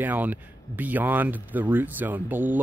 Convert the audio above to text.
down beyond the root zone, below.